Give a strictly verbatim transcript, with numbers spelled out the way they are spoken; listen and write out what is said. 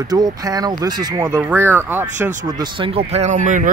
The dual panel, this is one of the rare options with the single panel moonroof.